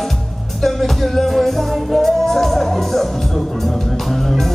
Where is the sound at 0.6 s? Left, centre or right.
Centre.